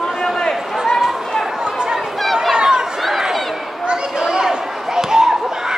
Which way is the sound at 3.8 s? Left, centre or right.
Right.